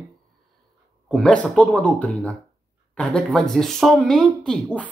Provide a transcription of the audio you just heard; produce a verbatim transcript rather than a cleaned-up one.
Começa toda uma doutrina. Kardec vai dizer somente o